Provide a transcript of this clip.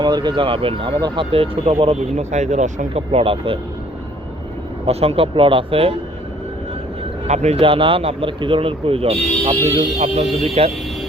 আমাদেরকে জানাবেন। আমাদের হাতে ছোট বড় বিভিন্ন সাইজের অসংখ্য প্লট আছে, অসংখ্য প্লট আছে। আপনি জানান আপনার কী ধরনের প্রয়োজন। আপনার যদি